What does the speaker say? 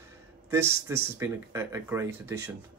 This has been a great addition.